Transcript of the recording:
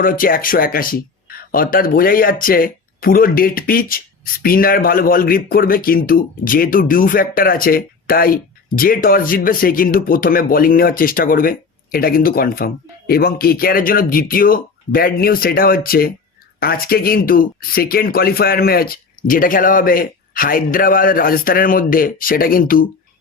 হচ্ছে 181। অর্থাৎ বোঝাই যাচ্ছে পুরো dead pitch, spinner ভালো বল গ্রিপ করবে, কিন্তু যেহেতু ডিউ ফ্যাক্টর আছে তাই যে টস জিতবে সে কিন্তু প্রথমে বোলিং নেওয়ার চেষ্টা করবে, এটা কিন্তু কনফার্ম। এবং কেকেআরের জন্য দ্বিতীয় ব্যাড নিউজ সেটা হচ্ছে আজকে কিন্তু second qualifier match যেটা খেলা হবে হায়দ্রাবাদ রাজস্থানের মধ্যে, সেটা কিন্তু